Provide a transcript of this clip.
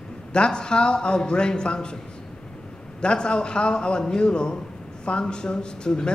That's how our brain functions. That's how our neuron functions to.